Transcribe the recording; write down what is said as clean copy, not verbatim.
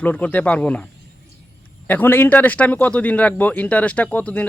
Upload করতে পারবো না। এখন ইন্টারেস্টটা আমি কতদিন রাখবো, ইন্টারেস্টটা কতদিন?